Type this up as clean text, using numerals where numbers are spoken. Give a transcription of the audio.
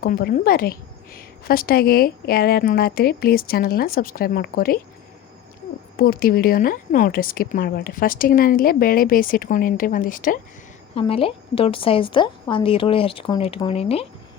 ಮಾಡ್ಕೊಂಬರೋಣ ಬರ್ರಿ. ಫಸ್ಟಾಗಿ ಯಾರ್ಯಾರು ನೋಡತ್ತೀರಿ, ಪ್ಲೀಸ್ ಚಾನಲ್ನ ಸಬ್ಸ್ಕ್ರೈಬ್ ಮಾಡ್ಕೊರಿ. ಪೂರ್ತಿ ವಿಡಿಯೋನ ನೋಡಿರಿ, ಸ್ಕಿಪ್ ಮಾಡಬೇಡ್ರಿ. ಫಸ್ಟಿಗೆ ನಾನಿಲ್ಲೇ ಬೇಳೆ ಬೇಯಿಸಿಟ್ಕೊಂಡೀನಿ ರೀ ಒಂದಿಷ್ಟು. ಆಮೇಲೆ ದೊಡ್ಡ ಸೈಜ್ದು ಒಂದು ಈರುಳ್ಳಿ ಹರ್ಚ್ಕೊಂಡು ಇಟ್ಕೊಂಡೀನಿ.